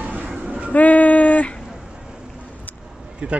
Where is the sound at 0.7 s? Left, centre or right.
Left.